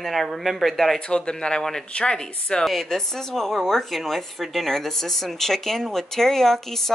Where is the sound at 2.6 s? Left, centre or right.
Centre.